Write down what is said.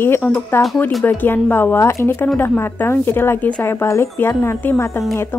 Untuk tahu di bagian bawah ini kan udah mateng, jadi lagi saya balik biar nanti matengnya itu